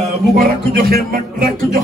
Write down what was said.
Bu ko rakk joxee mag rakk jox.